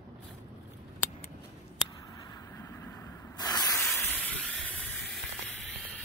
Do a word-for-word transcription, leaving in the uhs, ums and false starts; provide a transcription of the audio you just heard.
(no speech)